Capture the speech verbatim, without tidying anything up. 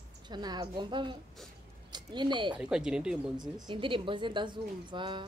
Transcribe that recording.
Nca nagomba nyine. Ariko agira indirimbo nziza. Indirimbo ze ndazumva.